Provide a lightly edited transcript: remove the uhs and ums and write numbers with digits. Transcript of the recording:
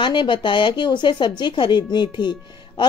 ने बताया कि उसे सब्जी खरीदनी थी और।